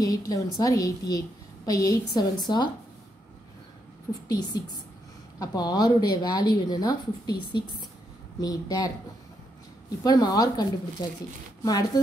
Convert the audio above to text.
8 11s are 88. இப்போ 8 sevens are 56. அப்போ ஆருடைய value என்னென்னா 56 மீட்டர். இப்போ நம்ம ஆர் கண்டுபிடிச்சாச்சு. நம்ம அடுத்தது.